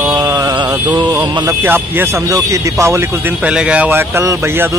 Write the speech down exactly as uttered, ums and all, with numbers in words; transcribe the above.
दो मतलब कि आप ये समझो कि दीपावली कुछ दिन पहले गया हुआ है, कल भैया।